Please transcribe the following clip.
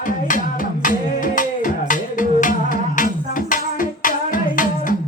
அடையாளம். வேடுவா அத்தம்தானுக்கு அடையாளம்.